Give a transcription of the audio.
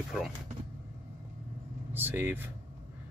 EEPROM. Save.